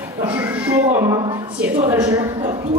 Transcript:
老师说过吗？写作的时候要多。